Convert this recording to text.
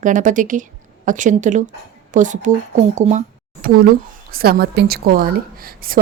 గణపతికి అక్షంతులు, పసుపు, కుంకుమ, పూలు సమర్పించుకోవాలి.